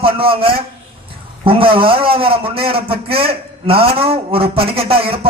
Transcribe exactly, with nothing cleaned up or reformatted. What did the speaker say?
பண்ணுவாங்க. உங்க வாழ்வாதார முன்னேறத்துக்கு நானும் ஒரு படிக்கட்டா இருப்பேன்.